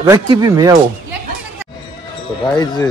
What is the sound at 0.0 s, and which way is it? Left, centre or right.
Speech, centre.